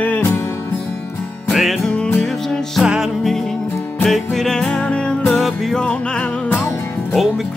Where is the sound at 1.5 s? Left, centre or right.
Centre.